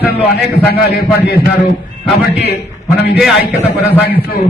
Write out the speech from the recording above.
అనేక సంఘాలు ఏర్పాటు చేసినారు. కాబట్టి మనం ఇదే ఐక్యత కొనసాగిస్తూ.